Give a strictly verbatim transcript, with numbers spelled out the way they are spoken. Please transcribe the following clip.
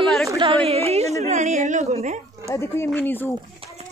बनानी है, रील्स बनानी है इन लोगों ने। देखो ये मिनी जू।